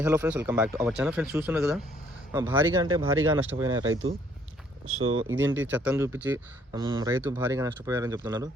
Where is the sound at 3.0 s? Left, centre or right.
Right.